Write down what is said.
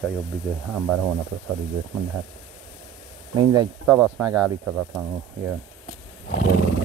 A jobb idő, ám bár holnapra szar időt mond, hát mindegy, tavasz megállíthatatlanul jön.